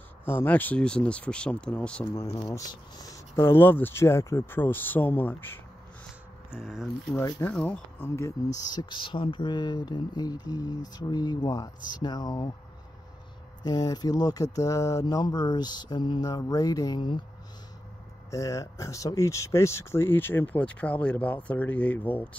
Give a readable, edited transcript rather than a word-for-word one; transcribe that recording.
I'm actually using this for something else in my house. But I love this Jackery Pro so much. And right now, I'm getting 683 watts. Now, if you look at the numbers and the rating, so basically each input's probably at about 38 volts.